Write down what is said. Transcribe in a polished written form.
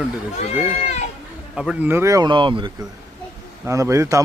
இருக்குது. அப்படி நிறைய உணவகம் இருக்குது. நான் இப்போ இது.